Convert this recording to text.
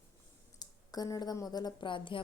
ಕನ್ನಡದ ಮೊದಲ ಪ್ರಾಧ್ಯಾಪಕ.